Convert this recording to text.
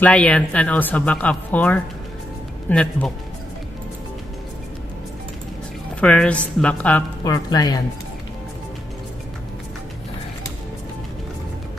Client and also backup for netbook. So first, backup for client.